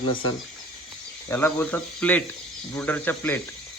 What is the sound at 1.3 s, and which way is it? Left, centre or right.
Speech, centre.